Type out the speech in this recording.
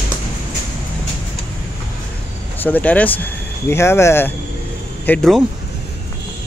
So the terrace, we have a headroom.